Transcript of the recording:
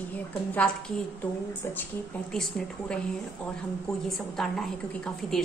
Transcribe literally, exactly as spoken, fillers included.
है। कल रात के दो बज के पैंतीस मिनट हो रहे हैं और हमको ये सब उतारना है क्योंकि काफ़ी देर।